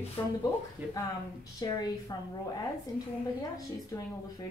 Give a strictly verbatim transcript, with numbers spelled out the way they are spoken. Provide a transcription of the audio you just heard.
From the book. Yep. Um, Sherry from Raw As in Toowoomba here, she's doing all the food.